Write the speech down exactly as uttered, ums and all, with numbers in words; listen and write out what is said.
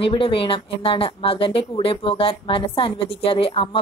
ഇവിടെ വേണം എന്നാണ് മകന്റെ കൂടെ പോകാൻ മനസ്സനുവദിക്കാതെ അമ്മ.